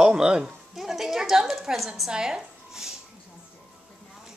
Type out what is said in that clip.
All mine. I think you're done with presents, Saya.